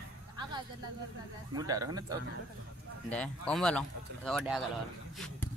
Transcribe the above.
ጉዳይ ዶ ክንፃወት? እንደ ከምኡ በሎም ተወዲኣ ገለ በሎም።